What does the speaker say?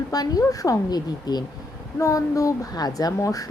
পানীয় সঙ্গে দিতেন। নন্দ ভাজা মশলা।